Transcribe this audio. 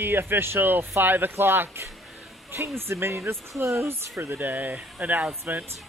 The official 5 o'clock Kings Dominion is closed for the day announcement.